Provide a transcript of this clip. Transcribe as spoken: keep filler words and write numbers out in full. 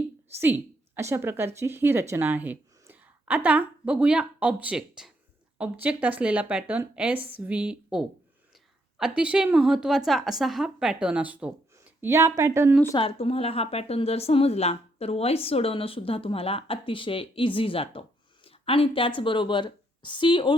C अशा प्रकारची ही रचना आहे. आता बघूया ऑब्जेक्ट. ऑब्जेक्ट असलेला pattern S V O अतिशय महत्त्वाचा असा हा पॅटर्न असतो. या पॅटर्ननुसार तुम्हाला हा पॅटर्न जर समजला तर व्हॉइस सोडवणंसुद्धा तुम्हाला अतिशय इझी जातं. आणि त्याचबरोबर सी ओ.